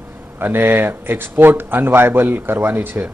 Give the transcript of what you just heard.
અને એક્સપોર્ટ અનવાયેબલ કરવાની છે.